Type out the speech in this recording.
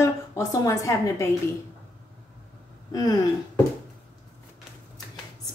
Or someone's having a baby.